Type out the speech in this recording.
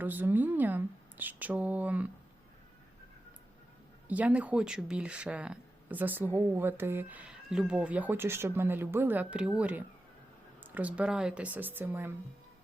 Розуміння, що я не хочу більше заслуговувати любов. Я хочу, щоб мене любили апріорі. Розбираєтеся з цими.